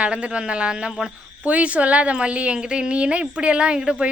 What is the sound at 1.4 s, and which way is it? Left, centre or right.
A woman's voice, right.